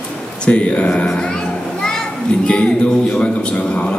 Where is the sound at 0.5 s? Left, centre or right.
Left.